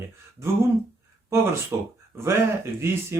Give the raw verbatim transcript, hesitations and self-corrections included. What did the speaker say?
Двигун PowerStroke V вісім.